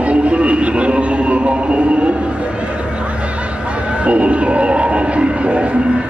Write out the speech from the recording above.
Okay, can I have some of that hot cocoa? Oh, it's not. I don't drink coffee.